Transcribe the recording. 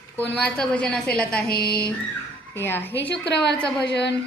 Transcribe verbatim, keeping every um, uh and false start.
कोणवारचं भजन असेल आता हे? हे आहे शुक्रवारचं भजन.